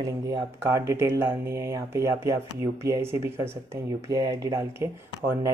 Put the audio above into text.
मिलेंगे। आप card detail डालनी है यहाँ पे, या फिर आप UPI से भी कर सकते हैं, UPI ID डाल के, और नेट।